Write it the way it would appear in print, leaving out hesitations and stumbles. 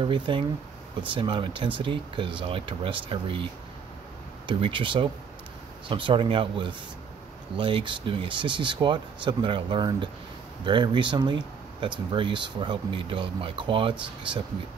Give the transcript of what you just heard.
Everything with the same amount of intensity because I like to rest every 3 weeks or so. So I'm starting out with legs, doing a sissy squat, something that I learned very recently that's been very useful for helping me develop my quads. It's helping me.